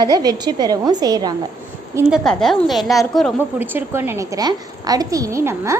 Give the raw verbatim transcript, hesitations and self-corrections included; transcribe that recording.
அதை வெற்றி பெறவும் செய்கிறாங்க. இந்த கதை உங்கள் எல்லாருக்கும் ரொம்ப பிடிச்சிருக்கும்னு நினைக்கிறேன். அடுத்து இனி நம்ம.